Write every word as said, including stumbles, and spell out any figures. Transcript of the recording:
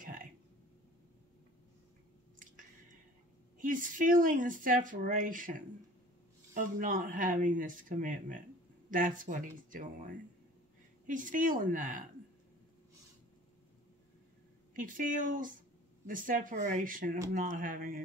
Okay. He's feeling the separation of not having this commitment. That's what he's doing. He's feeling that. He feels the separation of not having a